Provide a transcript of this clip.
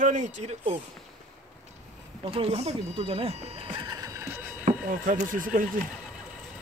페어링 있지. 그럼 이거 한 바퀴 못 돌잖아요. 과연 돌 수 있을 것인지.